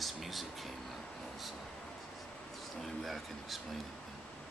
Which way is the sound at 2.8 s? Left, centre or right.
Centre.